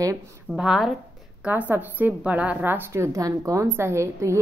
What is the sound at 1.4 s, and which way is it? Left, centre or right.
A woman's voice, right.